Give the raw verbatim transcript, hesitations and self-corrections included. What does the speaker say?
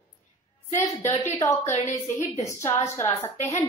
सिर्फ dirty talk करने से ही डिस्चार्ज करा सकते हैं।